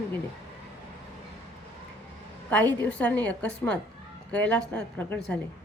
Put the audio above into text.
गेले. काही दिवसांनी अकस्मात कैलासनाथ प्रगट झाले.